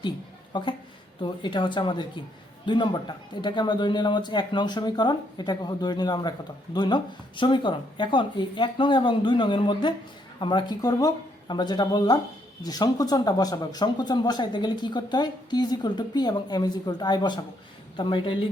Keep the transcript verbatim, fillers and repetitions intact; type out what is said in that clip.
T, okay? তো এটা হচ্ছে আমাদের কি দুই নম্বরটা। তো এটাকে আমরা ধরে নিলাম হচ্ছে এক নং সমীকরণ, এটাকে ধরে নিলাম আমরা কত? দুই নং সমীকরণ। এখন এই এক নং এবং দুই নং এর মধ্যে আমরা কি করব? আমরা যেটা বললাম যে সংকোচনটা বসাবো। সংকোচন বসাইতে গেলে কি করতে হয়? T is equal to P এবং M is equal to I বসাবো। তো আমরা এটাই লিখব।